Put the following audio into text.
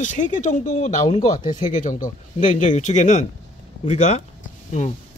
3개 정도 나오는 것 같아요. 3개 정도. 근데 이제 이쪽에는 우리가